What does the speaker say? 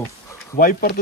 Wiper तो।